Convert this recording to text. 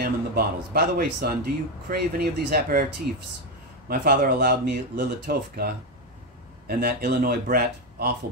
The bottles. By the way, son, do you crave any of these aperitifs? My father allowed me Lilitovka and that Illinois brat, awful